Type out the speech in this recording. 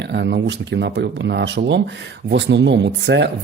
Наушників на шолом в основному це.